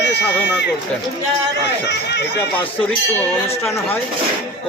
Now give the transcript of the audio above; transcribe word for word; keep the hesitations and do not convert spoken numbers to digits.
সাধনা করতেন। আচ্ছা। এটা বাৎসরিক অনুষ্ঠান হয়।